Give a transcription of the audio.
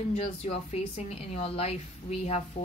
Challenges you are facing in your life. We have four.